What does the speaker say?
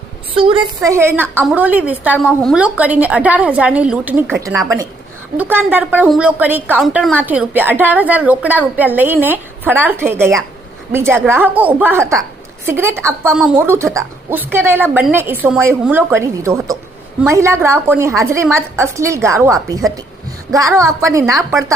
સુરત શહેરના અમરોલી વિસ્તારમાં હુમલો કરીને 18,000ની લૂંટની ઘટના બની. દુકાનદાર પર હુમલો કરી કાઉન્ટરમાંથી રૂપિયા 18,000 રોકડા રૂપિયા લઈને ફરાર થઈ ગયા. બીજા ગ્રાહકો ઊભા હતા. સિગરેટ આપવામાં મોડું થતા ઉશ્કેરાયેલા બંને ઈસમોએ હુમલો કરી દીધો હતો. મહિલા ગ્રાહકોની હાજરીમાં જ અશ્લીલ ગારો આપી હતી. ગારો આપવાની ના પડતા.